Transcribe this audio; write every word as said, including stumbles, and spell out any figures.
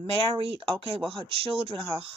Married, okay, with her children, her